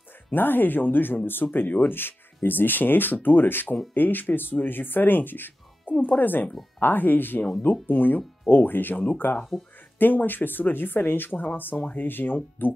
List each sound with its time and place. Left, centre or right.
0.3 s speech: left